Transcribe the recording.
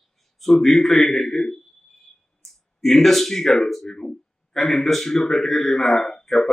So దీంట్లో ఏంటంటే ఇండస్ట్రీకి వెళ్ళవచ్చు నేను, కానీ ఇండస్ట్రీలో పెట్టగలిగిన.